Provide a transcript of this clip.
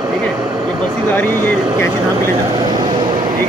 ठीक है, ये बसेस आ रही है, ये कैंची धाम के लिए जा रही है, ठीक।